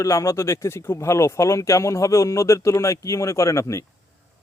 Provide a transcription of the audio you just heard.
আমরা তো দেখতেছি খুব ভালো ফলন, কেমন হবে অন্যদের তুলনায় কি মনে করেন আপনি?